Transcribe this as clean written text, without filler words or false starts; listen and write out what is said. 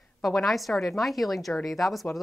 But when I started my healing journey, that was one of